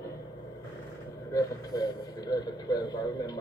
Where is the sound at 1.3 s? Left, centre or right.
Centre.